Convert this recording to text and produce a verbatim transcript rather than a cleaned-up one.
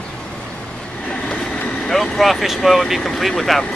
No crawfish boil would be complete without